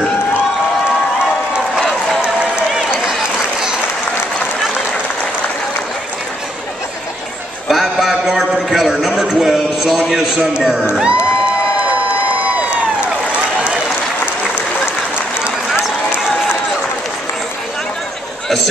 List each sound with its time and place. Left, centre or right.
2.2 s run: centre
7.6 s music: centre
8.6 s a sound: centre
10.8 s speech: right